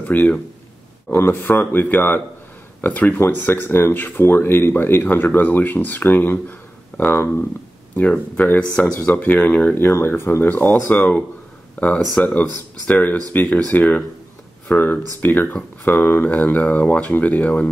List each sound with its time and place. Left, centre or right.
0.0 s speech: left
8.7 s speech: centre
9.1 s speech: left
9.8 s speech: left